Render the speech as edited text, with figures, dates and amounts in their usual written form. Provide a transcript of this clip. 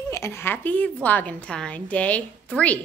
And happy Vlogentine Day 3.